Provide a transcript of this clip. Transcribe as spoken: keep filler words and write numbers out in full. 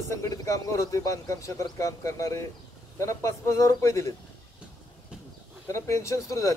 संघटित कामगार होते, बांधकाम क्षेत्रात काम करणारे, त्यांना पाच पाच हजार रुपये दिलेत, त्यांना पेन्शन सुरू झाली.